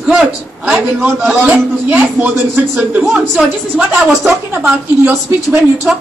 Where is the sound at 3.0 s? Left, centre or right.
Centre.